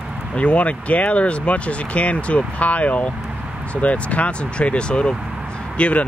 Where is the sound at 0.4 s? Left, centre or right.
Left.